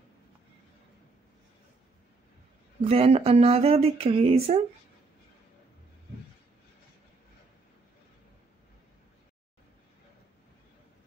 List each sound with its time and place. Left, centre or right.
2.8 s speech: right